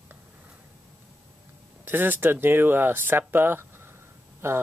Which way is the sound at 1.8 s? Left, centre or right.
Right.